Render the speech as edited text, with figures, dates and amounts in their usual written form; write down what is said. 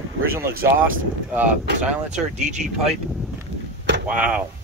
Original exhaust, silencer, DG pipe. Wow.